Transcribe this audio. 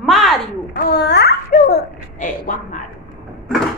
Armário. É, o armário.